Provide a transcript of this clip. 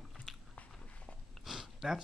That's